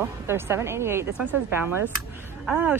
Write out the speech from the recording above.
They're $7.88. This one says Boundless. Oh,